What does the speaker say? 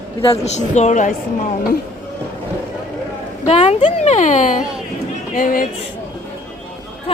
Biraz işi zor Aysima onun. Beğendin mi? Evet.